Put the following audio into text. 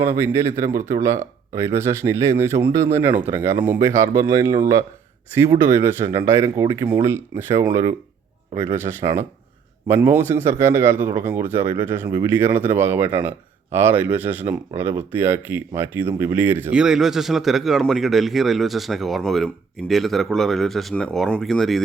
അപ്പോൾ ഇന്ത്യയിൽ ഇത്തരം വൃത്തിയുള്ള റെയിൽവേ സ്റ്റേഷൻ ഇല്ലേ എന്ന് ചോദിച്ചാൽ ഉണ്ട് എന്ന് തന്നെയാണ് ഉത്തരം. കാരണം Mumbai harbour ലൈനിലുള്ള Seawood railway station 2000 കോടിക്ക് മുകളിൽ നിക്ഷേപമുള്ളൊരു റെയിൽവേ സ്റ്റേഷനാണ്. മൻമോഹൻ സിംഗ് സർക്കാരിന്റെ കാലത്ത് തുടക്കം കുറിച്ച റെയിൽവേ സ്റ്റേഷൻ വിപുലീകരണത്തിന്റെ ഭാഗമായിട്ടാണ് ആ റെയിൽവേ സ്റ്റേഷനും വളരെ വൃത്തിയാക്കി മാറ്റിയതും വിപുലീകരിച്ചത്. ഈ റെയിൽവേ സ്റ്റേഷനിലെ തിരക്ക് കാണുമ്പോൾ എനിക്ക് ഡൽഹി റെയിൽവേ സ്റ്റേഷനൊക്കെ ഓർമ്മ വരും. ഇന്ത്യയിലെ തിരക്കുള്ള റെയിൽവേ സ്റ്റേഷനെ ഓർമ്മിപ്പിക്കുന്ന രീതിയിൽ.